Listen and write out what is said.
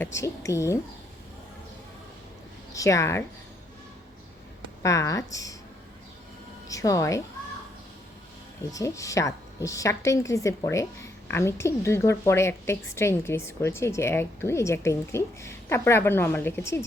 দেখাচ্ছি 3 4 5 6, এই যে 7। এই 7টা ইনক্রিজের পরে আমি ঠিক 2 ঘর পরে একটা এক্সট্রা ইনক্রিজ করেছি, এই যে 1 2, এই যে একটা ইনক্রিজ, তারপরে আবার নর্মাল রেখেছি।